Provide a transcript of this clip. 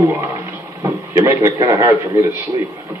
You're making it kind of hard for me to sleep.